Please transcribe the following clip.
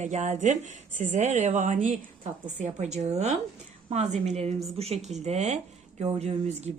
Geldim. Size revani tatlısı yapacağım. Malzemelerimiz bu şekilde gördüğümüz gibi.